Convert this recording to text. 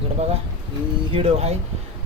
इकडे बघा, ही हिडो आहे.